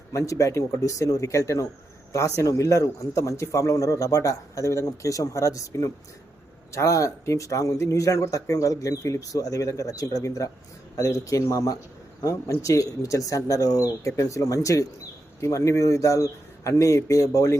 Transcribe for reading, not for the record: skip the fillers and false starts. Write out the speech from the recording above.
మంచి బ్యాటింగ్, ఒక డుస్సెను, రికెల్టన్, క్లాసెను, మిల్లరు అంత మంచి ఫామ్లో ఉన్నారు. రబాడా, అదేవిధంగా కేశవ్ మహారాజ్ స్పిన్, చాలా టీం స్ట్రాంగ్ ఉంది. న్యూజిలాండ్ కూడా తక్కువేం కాదు. గ్లెన్ ఫిలిప్స్, అదేవిధంగా రచిన్ రవీంద్ర, అదేవిధంగా కేన్ మామ, మంచి మిచెల్ శాంట్నర్ కెప్టెన్సీలో మంచి టీం, అన్ని విధాలు అన్ని బౌలింగ్.